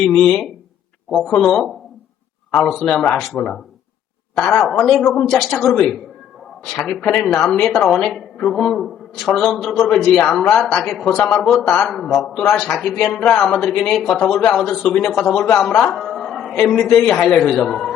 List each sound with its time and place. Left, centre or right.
0.0 s a man's voice: centre
3.3 s a man's voice: centre
14.8 s a man's voice: centre
15.1 s a man's voice: centre
17.5 s a man's voice: centre